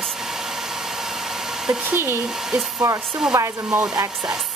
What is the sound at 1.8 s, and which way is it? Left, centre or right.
Speech, right.